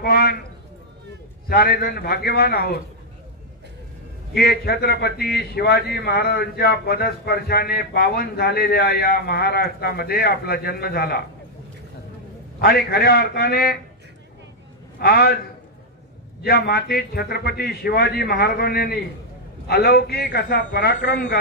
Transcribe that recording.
आपण सारेजण भाग्यवान आहोत की छत्रपती शिवाजी महाराजांच्या पदस्पर्शाने पावन झालेल्या या महाराष्ट्रामध्ये आपला जन्म झाला आणि खऱ्या अर्थाने आज ज्या मातीत छत्रपती शिवाजी महाराजांनी अलौकिक असा पराक्रम.